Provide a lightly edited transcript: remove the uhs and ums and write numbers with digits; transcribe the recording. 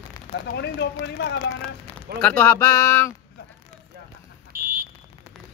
Kartu kuning 25 kah, Bang Anas? Kartu habang.